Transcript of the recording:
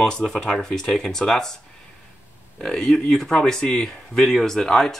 Most of the photography is taken. So that's, you could probably see videos that I